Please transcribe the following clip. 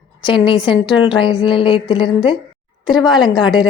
Chennai central ரயில் நிலையத்திலிருந்து திருவாலங்காடு.